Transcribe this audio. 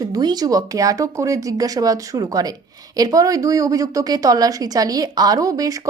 দুই যুবককে আটক করে জিজ্ঞাসাবাদ শুরু করে। এরপর ওই দুই অভিযুক্তকে তল্লাশি চালিয়ে আরও বেশ।